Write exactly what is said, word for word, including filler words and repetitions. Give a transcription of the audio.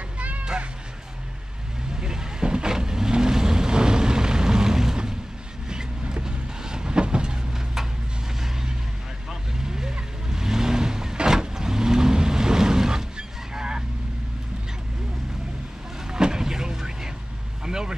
All right. Get it. All right, bump it. Ah. I gotta get over again. I'm over.